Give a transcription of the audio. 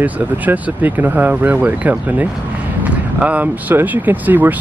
Of the Chesapeake and Ohio Railway Company. So as you can see, we're